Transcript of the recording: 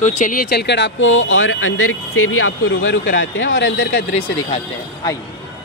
तो चलिए चलकर आपको और अंदर से भी आपको रूबरू कराते हैं और अंदर का दृश्य दिखाते हैं। आइए।